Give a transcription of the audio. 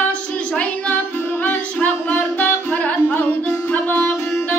Quyaşı jaynap turǵan shaǵlarda, Qaratawdıń qabaǵında.